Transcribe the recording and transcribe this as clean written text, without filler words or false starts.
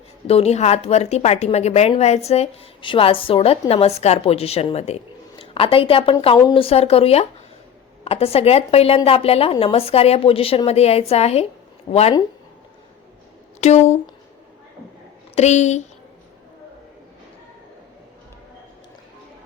दोन्ही हात वरती पाठीमागे बेंड व्हायचंय. श्वास सोडत नमस्कार पोझिशनमध्ये. आता इथे आपण काउंटनुसार करूया. आता सगळ्यात पहिल्यांदा आपल्याला नमस्कार या पोझिशनमध्ये यायचं आहे. 1, 2, 3.